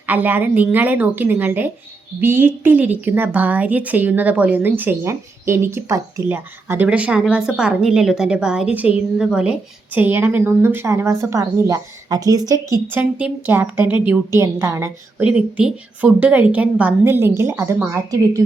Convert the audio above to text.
അല്ലാതെ നിങ്ങളെ നോക്കി നിങ്ങളുടെ വീട്ടിലിരിക്കുന്ന ഭാര്യ ചെയ്യുന്നത് പോലെയൊന്നും ചെയ്യാൻ എനിക്ക് പറ്റില്ല. അതിവിടെ ഷാനവാസ് പറഞ്ഞില്ലല്ലോ, തന്റെ ഭാര്യ ചെയ്യുന്നത് പോലെ ചെയ്യണമെന്നൊന്നും ഷാനവാസ് പറഞ്ഞില്ല. At least kitchen team ക്യാപ്റ്റന്റെ duty എന്താണ്? ഒരു വ്യക്തി ഫുഡ് കഴിക്കാൻ വന്നില്ലെങ്കിൽ അത് മാറ്റി വെക്കുക.